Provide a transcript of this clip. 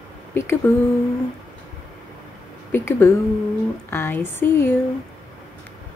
Peekaboo. Peekaboo, I see you.